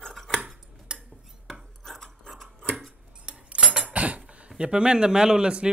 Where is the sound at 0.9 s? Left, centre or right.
Centre.